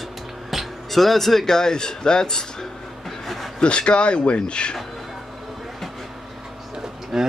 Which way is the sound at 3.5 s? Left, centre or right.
Left.